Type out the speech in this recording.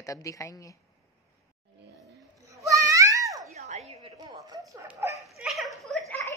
तब दिखाएंगे। यार ये मेरे को बहुत अच्छा लगा।